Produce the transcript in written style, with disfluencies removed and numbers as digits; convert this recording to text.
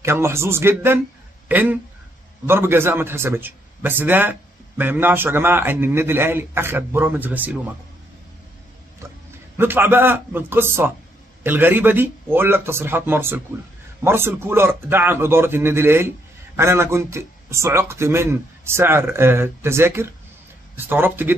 كان محظوظ جدا ان ضربه جزاء ما اتحسبتش، بس ده ما يمنعش يا جماعة ان النادي الأهلي اخذ بيراميدز غسيل ومكوى. طيب نطلع بقى من القصة الغريبة دي وأقول لك تصريحات مارسيل كولر. مارسيل كولر دعم إدارة النادي الأهلي. أنا كنت صعقت من سعر التذاكر، استغربت جدا.